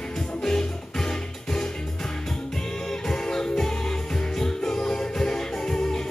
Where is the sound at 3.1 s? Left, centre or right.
Centre.